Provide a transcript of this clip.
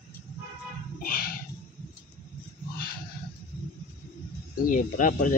ये बराबर।